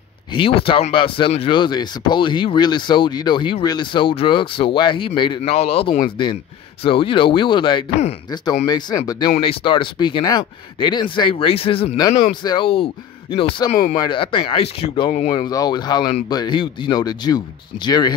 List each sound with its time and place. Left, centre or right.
0.3 s speech: left